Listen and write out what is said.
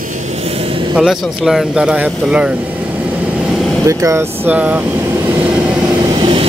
A lessons learned that I have to learn, because